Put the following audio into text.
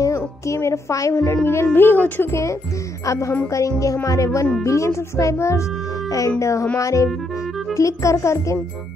Okay, मेरे 500 million भी हो चुके हैं। अब हम करेंगे हमारे 1 billion subscribers and हमारे क्लिक कर करके।